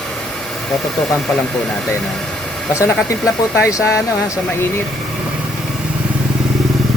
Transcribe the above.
Tututukan pa lang po natin. Ha? Basta nakatimpla po tayo sa ano ha, sa mainit.